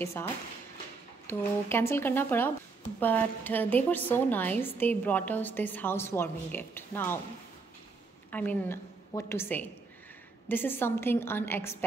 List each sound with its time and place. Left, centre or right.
0.0 s a woman's voice: centre
8.3 s a woman's voice: centre